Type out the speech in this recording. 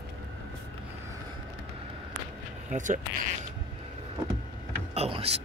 That's it. I want to